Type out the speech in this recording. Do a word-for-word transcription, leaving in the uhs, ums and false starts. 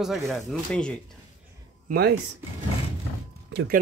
Sagrado, não tem jeito. Mas eu quero